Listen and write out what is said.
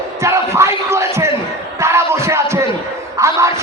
যারা ফাইট করেছেন তারা বসে আছেন। আমার।